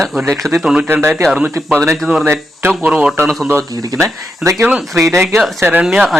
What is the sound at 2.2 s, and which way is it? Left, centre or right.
Speech, right.